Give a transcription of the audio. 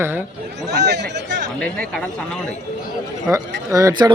పండేసినాయి, కడలు సన్నగా ఉన్నాయి. ఎటు సైడ్?